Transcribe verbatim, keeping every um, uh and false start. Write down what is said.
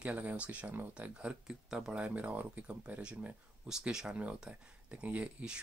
क्या लगाए उसके शान में होता है, घर कितना बड़ा है मेरा औरों के कंपैरिजन में उसके शान में होता है। लेकिन यह ईश्वर।